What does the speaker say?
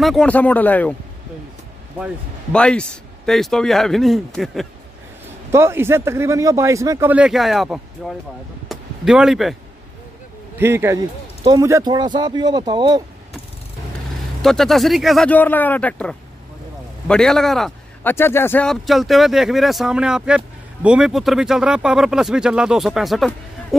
ना कौन सा मॉडल है यो? 22 23 तो भी है भी नहीं। तो इसे तकरीबन यो 22 में कब लेके आए आप? दिवाली पे। ठीक है जी। तो मुझे थोड़ा सा आप यो बताओ, तो चाचा श्री कैसा जोर लगा रहा ट्रैक्टर? बढ़िया लगा रहा। अच्छा, जैसे आप चलते हुए देख भी रहे, सामने आपके भूमिपुत्र भी चल रहा, पावर प्लस भी चल रहा 265।